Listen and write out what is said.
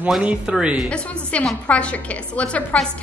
23. This one's the same one, Pressure Kiss. Lips are pressed